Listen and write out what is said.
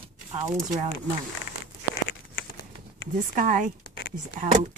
Owls are out at night. This guy is out.